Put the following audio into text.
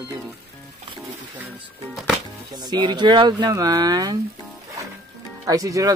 Dito siya nag-school. Si Gerald naman, ay si Gerald.